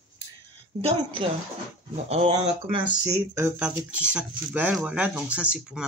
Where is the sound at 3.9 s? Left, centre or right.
Right.